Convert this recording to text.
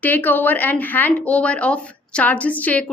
Take over and hand over of charges.